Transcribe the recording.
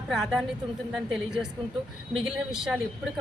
ప్రాధాన్యత ఉంటుందని తెలియజేసుకుంటూ మిగిలిన విషయాలు ఎప్పటికప్పుడు.